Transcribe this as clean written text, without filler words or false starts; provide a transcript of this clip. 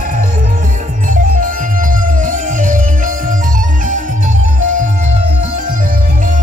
(no speech)